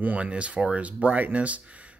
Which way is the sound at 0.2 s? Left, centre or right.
Right.